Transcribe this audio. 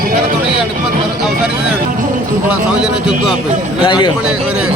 അങ്ങനെ തുടങ്ങിയാണ്, ഇപ്പം അവസാനിക്കുന്നേ ഉള്ളൂ. നമ്മളെ സൗജന്യ ചുക്കുകാപ്പി. Thank you. അടിപൊളി ഒരു.